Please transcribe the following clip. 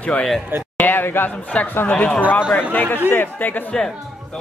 Enjoy it. Yeah, we got some sex on the beach for Robert. Take a sip, take a sip.